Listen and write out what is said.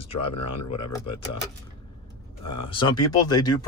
Driving around or whatever. But some people, they do.